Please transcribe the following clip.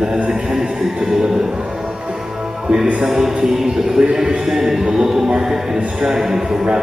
That has the chemistry to deliver. We have assembled a team with a clear understanding of the local market and a strategy for rapid.